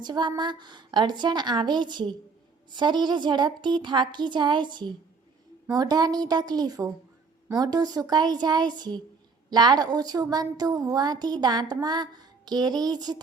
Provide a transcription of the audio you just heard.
પચવામાં અડચણ આવે છે. શરીર ઝડપથી થાકી જાય છે. મોઢાની તકલીફો: મોઢું સુકાઈ જાય છે. લાળ ઓછું બનતું હોવાથી દાંતમાં કેરીઝ.